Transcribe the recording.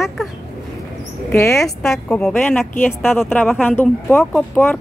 Que esta, como ven, aquí he estado trabajando un poco.